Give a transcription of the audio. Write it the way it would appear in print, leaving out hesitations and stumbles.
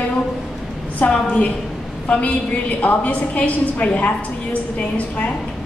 You some of the, for me, really obvious occasions where you have to use the Danish flag.